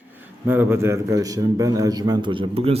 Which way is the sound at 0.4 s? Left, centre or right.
Centre.